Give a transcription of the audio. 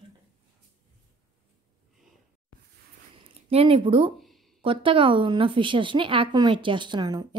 నేను ఇప్పుడు కొత్తగా ఉన్న ఫిషెస్ని యాక్వమేట్ చేస్తున్నాను.